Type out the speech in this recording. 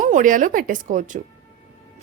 వడియాలు పెట్టేసుకోవచ్చు.